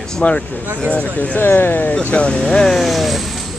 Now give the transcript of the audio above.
Marcus, Marcus, hey, Tony, hey.